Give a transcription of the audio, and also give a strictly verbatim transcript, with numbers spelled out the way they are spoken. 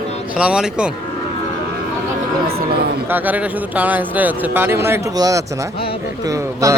সালাম আলাইকুম। কাকার এটা শুধু টানা হেঁচড়াই হচ্ছে, পানি মনে হয় একটু বোঝা যাচ্ছে না, একটু।